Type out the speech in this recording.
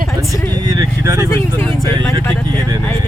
반지 끼기를 기다리고 있었는데 이렇게 끼게 되네.